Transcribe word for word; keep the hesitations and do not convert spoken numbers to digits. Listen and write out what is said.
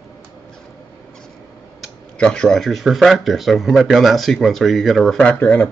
Josh Rogers refractor. So we might be on that sequence where you get a refractor and a